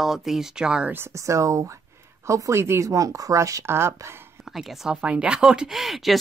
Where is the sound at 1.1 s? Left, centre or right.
Right.